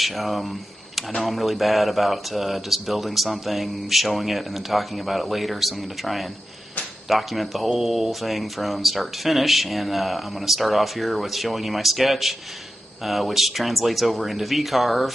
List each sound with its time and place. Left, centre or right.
0.0 s speech: centre